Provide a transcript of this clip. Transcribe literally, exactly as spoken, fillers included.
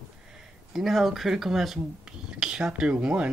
Do you know how Critical Mass Chapter one?